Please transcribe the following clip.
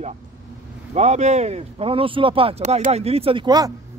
Va bene, però non sulla pancia. Dai, dai, indirizza di qua.